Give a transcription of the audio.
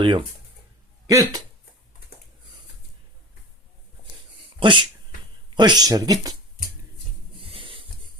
Diyorum. Git. Koş. Koş dışarı git.